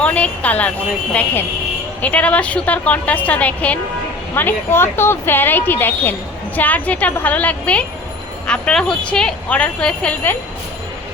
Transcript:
অনেক কালার দেখেন, এটার আবার সুতার কন্ট্রাস্টটা দেখেন, মানে কত ভ্যারাইটি দেখেন। যার যেটা ভালো লাগবে আপনারা হচ্ছে অর্ডার করে ফেলবেন।